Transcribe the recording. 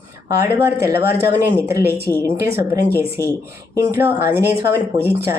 ఆడవారు తెల్లవారుజామునే నిద్రలేచి ఇంటిని శుభ్రం చేసి ఇంట్లో ఆంజనేయ స్వామిని పూజించాలి.